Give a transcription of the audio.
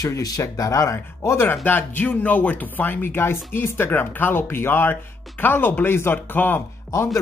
Sure you check that out. And other than that, you know where to find me, guys. Instagram, CarloPR, carloblaze.com,